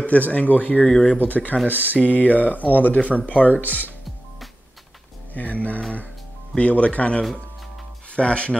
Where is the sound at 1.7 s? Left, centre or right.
Right.